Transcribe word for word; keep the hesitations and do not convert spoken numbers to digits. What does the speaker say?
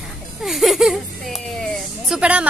Este, Súper amable.